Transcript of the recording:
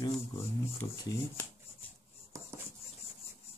Golden cookie.